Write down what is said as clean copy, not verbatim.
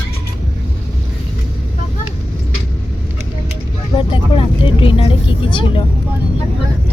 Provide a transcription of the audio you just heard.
এবার দেখো রাত্রে ডিনারে কী কী ছিল।